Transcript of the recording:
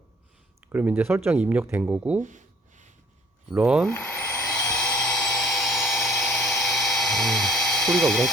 그러면 이제 설정이 입력된 거고, run. 소리가 우렁.